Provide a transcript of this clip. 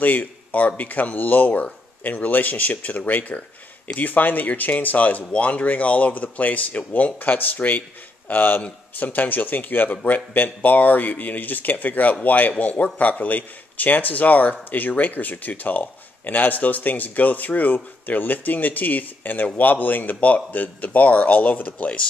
Become lower in relationship to the raker. If you find that your chainsaw is wandering all over the place, it won't cut straight, sometimes you'll think you have a bent bar, you just can't figure out why it won't work properly. Chances are is your rakers are too tall. And as those things go through, they're lifting the teeth and they're wobbling the bar all over the place.